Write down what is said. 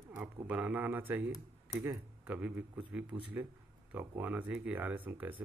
आपको बनाना आना चाहिए, ठीक है। कभी भी कुछ भी पूछ ले तो आपको आना चाहिए कि RS हम कैसे।